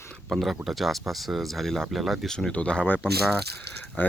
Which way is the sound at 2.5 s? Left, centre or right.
Left.